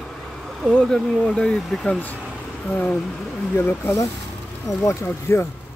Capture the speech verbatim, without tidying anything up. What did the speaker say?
Older and older it becomes um, yellow color. Uh, watch out here.